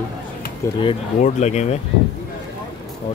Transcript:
के rate board लगे हुए। और।